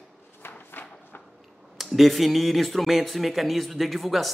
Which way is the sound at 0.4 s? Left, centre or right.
Left.